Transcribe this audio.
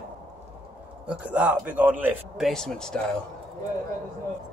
Look at that big old lift, basement style.